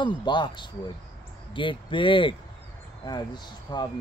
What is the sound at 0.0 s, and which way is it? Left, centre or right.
Speech, centre.